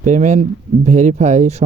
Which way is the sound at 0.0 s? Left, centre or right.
Right.